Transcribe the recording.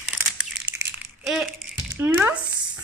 E non.